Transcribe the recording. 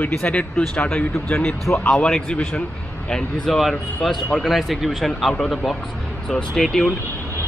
We decided to start our YouTube journey through our exhibition, and this is our first organized exhibition out of the box. So stay tuned.